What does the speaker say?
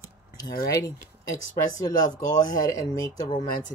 Alrighty. Express your love. Go ahead and make the romantic